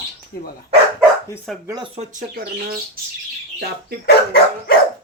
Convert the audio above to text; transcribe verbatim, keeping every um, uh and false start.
हे बघा, हे सगळं स्वच्छ करणं, टापटीप ठेवणं.